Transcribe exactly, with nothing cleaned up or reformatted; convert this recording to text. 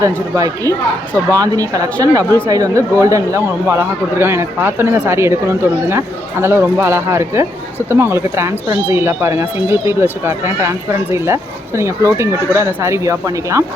அஞ்சு ரூபாய்க்கு. So bandhani collection, double side வந்து கோல்டனில் அவங்க ரொம்ப அழகாக கொடுத்துருக்காங்க. எனக்கு பார்த்தோன்னே இந்த சாரீ எடுக்கணும்னு தோணுதுங்க. அதெல்லாம் ரொம்ப அழகாக இருக்குது. சுத்தமாக உங்களுக்கு டிரான்ஸ்பரன்சி இல்லை பாருங்கள். சிங்கிள் ப்ளீட் வச்சு காட்டுறேன், டிரான்ஸ்பரன்சி இல்லை. ஸோ நீங்கள் ஃப்ளோட்டிங் விட்டு கூட அந்த சாரீ வியர் பண்ணிக்கலாம்.